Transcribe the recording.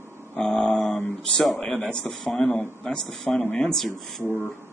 So yeah, that's the final answer for.